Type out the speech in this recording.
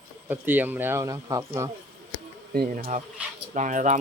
ก็เตรียมแล้วนะครับเนาะ นี่นะครับนางรำ